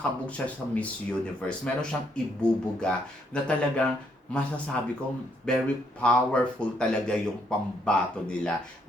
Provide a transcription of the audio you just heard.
Kabog siya sa Miss Universe. Meron siyang ibubuga na talagang masasabi ko very powerful talaga yung pambato nila.